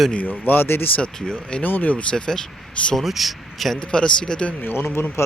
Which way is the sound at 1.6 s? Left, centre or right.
Left.